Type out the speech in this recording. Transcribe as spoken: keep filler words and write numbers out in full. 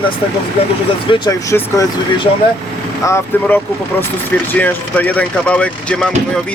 Z tego względu, że zazwyczaj wszystko jest wywiezione, a w tym roku po prostu stwierdziłem, że tutaj jeden kawałek, gdzie mam gnojowicę,